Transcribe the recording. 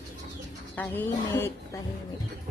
Tahimik, tahimik.